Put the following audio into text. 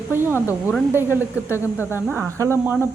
எப்பயும் அந்த உருண்டைகளுக்கு தகுந்ததான அகலமான.